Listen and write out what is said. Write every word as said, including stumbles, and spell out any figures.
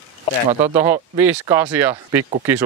Mä otan tohon viisi kasia pikku kisu.